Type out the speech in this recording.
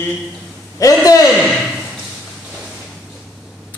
Eden!